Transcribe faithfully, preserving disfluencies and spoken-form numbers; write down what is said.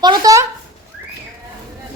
পড়ো তো।